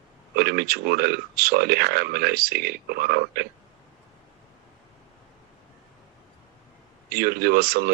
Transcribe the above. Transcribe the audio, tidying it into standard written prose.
ഒരുമിച്ച് കൂടൽ സ്വാലിഹ അമലായി സ്വീകരിക്കുമാറാവട്ടെ. ഈ ഒരു ദിവസം.